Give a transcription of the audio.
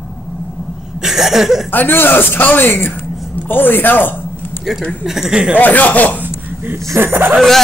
I knew that was coming! Holy hell! Your turn. Oh, I know! Look at that!